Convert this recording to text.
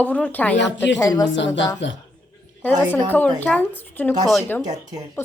Murat Kavururken yaptık helvasını yersin bundan da. tatlı. Helvasını Ayran da yap. kavururken sütünü Kaşık koydum. getir. Bu